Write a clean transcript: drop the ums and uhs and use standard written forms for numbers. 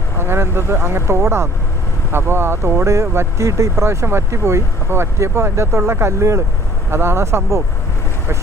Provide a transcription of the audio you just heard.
അങ്ങനെ എന്തത് അങ്ങനെ തോടാണ്. അപ്പോൾ ആ തോട് വറ്റിയിട്ട് ഇപ്രാവശ്യം വറ്റിപ്പോയി. അപ്പോൾ വറ്റിയപ്പോൾ അതിന്റെ അകത്തുള്ള കല്ലുകൾ, അതാണ് ആ സംഭവം.